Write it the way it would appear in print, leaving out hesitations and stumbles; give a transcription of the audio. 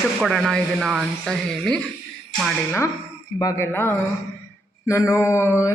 ಕೊಡೋಣ ಇದನ್ನು ಅಂತ ಹೇಳಿ ಮಾಡಿಲ್ಲ. ಇವಾಗೆಲ್ಲ ನಾನು.